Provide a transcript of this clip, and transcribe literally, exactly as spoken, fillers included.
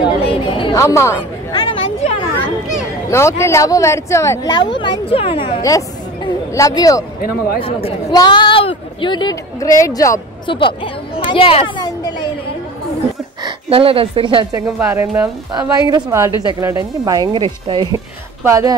ആമാ, നോക്ക്, love വരച്ചവൻ. Love Manju ആണ്. Yes, love you. Wow, you did great job, super. Yes. നല്ല രസമില്ല ചെക്കൻ പറയുന്ന, ഭയങ്കര സ്മാർട്ട് ചെക്കനാട്ടോ, എനിക്ക് ഭയങ്കര ഇഷ്ടമായി. അപ്പോൾ അത്.